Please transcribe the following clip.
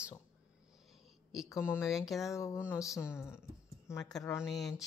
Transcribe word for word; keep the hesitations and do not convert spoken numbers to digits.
Y como me habían quedado unos um, macarrones.